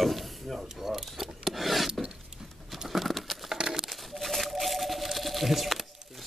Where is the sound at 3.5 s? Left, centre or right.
Centre.